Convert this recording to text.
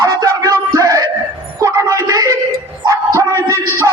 ভারতের বিরুদ্ধে কূটনৈতিক, অর্থনৈতিক।